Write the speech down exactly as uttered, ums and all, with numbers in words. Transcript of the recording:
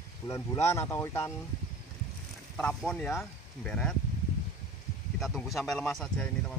Bulan-bulan atau ikan trapon ya, semberet. Kita tunggu sampai lemas saja ini teman.